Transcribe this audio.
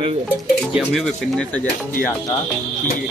ये हमें विपिन ने सजेस्ट किया था कि ये।